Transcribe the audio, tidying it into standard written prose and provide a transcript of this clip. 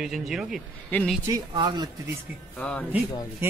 जंजीरों की, ये नीचे ही आग लगती थी इसकी। हाँ, ठीक।